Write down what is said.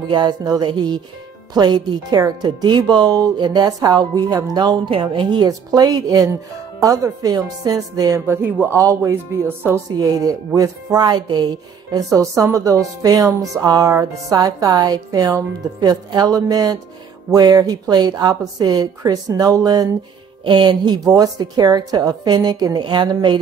You guys know that he played the character Deebo, and that's how we have known him. And he has played in other films since then, but he will always be associated with Friday. And so some of those films are the sci-fi film, The Fifth Element, where he played opposite Chris Nolan, and he voiced the character of Finnick in the animated